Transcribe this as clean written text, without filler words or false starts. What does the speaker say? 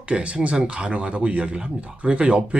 개 생산 가능하다고 이야기를 합니다. 그러니까 옆에